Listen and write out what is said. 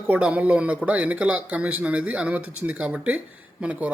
కూడా అమల్లో ఉన్నా కూడా ఎన్నికల కమిషన్ అనేది అనుమతించింది కాబట్టి మనకు.